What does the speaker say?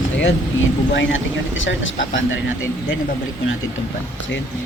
So yun, bubuhayin natin yung unit sir, tapos papaandarin natin. Then ibabalik po natin itong fan. So yun.